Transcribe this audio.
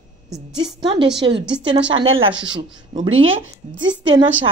10 tande cheri, 10 te nan chanèl la chouchou. Nou bliye, 10 te nan.